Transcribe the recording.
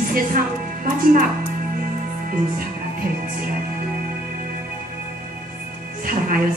세상 마지막 인사가 될지라도 사랑하여.